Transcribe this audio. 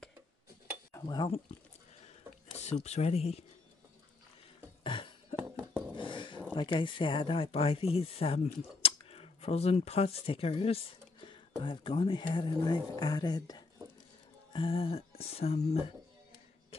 Well, the soup's ready. Like I said, I buy these frozen pot stickers. I've gone ahead and I've added some.